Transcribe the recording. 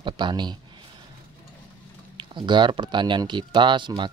Petani, agar pertanian kita semakin.